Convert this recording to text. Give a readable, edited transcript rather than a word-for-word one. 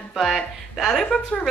But the other books were